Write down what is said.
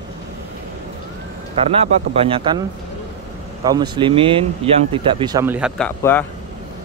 Karena apa? Kebanyakan kaum muslimin yang tidak bisa melihat Ka'bah.